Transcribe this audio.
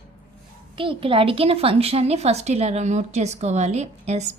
Okay, ఇక్కడ అడిగిన ఫంక్షన్ని ఫస్ట్ ఇలా నోట్ చేసుకోవాలి. ఎస్.